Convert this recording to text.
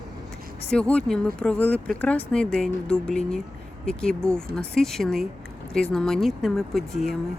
Сьогодні ми провели прекрасний день в Дубліні, який був насичений різноманітними подіями.